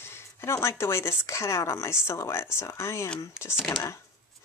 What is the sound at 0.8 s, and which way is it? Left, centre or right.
Speech, left.